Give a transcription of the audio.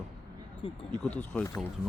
그니까. 이쿼터스까지 타고 2명.